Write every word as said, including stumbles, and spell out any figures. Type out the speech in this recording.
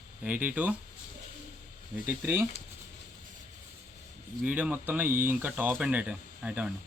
Eighty two, eighty three. Video మొత్తంలో ఈ ఇంకా top end item item అండి.